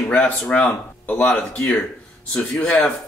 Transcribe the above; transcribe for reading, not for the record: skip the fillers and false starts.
Wraps around a lot of the gear. So if you have